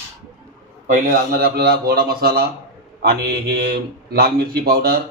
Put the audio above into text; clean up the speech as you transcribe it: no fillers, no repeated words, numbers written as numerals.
पहिले लागणार आहे आपल्याला गोडा मसाला आणि हे लाल मिरची पावडर.